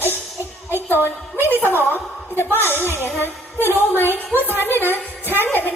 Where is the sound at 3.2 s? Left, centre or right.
Right.